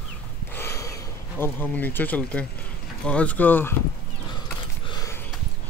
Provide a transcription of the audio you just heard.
अब हम नीचे चलते हैं। आज का।